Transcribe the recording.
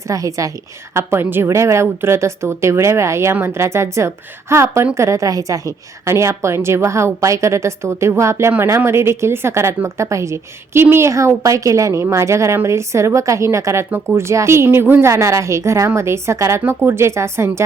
राहायचं आहे. आपण जेवढ्या वेळा उतरत असतो तेवढ्या वेळा या मंत्राचा जप हा आपण करत राहायचा आहे. आणि आपण जेव्हा हा उपाय करत असतो तेव्हा आपल्या मनामध्ये देखील सकारात्मकता पाहिजे की मी हा उपाय केल्याने माझ्या घरामधील सर्व काही नकारात्मक ऊर्जा ती निघून जाणार आहे, घरामध्ये सकारात्मक ऊर्जेचा संचार.